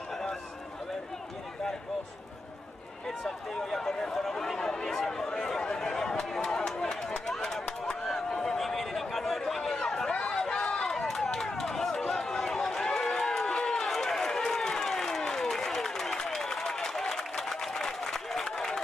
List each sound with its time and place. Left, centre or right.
3.1 s speech: centre
3.7 s chatter: centre
7.8 s a sound: centre
8.5 s chatter: centre
10.1 s a sound: centre
11.2 s run: centre